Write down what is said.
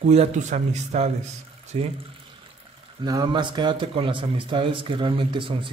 Cuida tus amistades, ¿sí? Nada más quédate con las amistades que realmente son